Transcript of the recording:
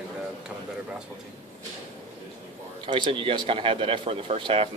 And become a better basketball team. You said you guys kind of had that effort in the first half. And